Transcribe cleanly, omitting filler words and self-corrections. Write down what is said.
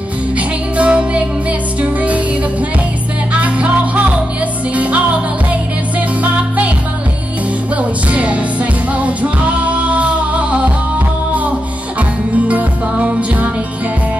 Ain't no big mystery, the place that I call home, you see. All the ladies in my family, well, we share the same old drawl. I grew up on Johnny Cash.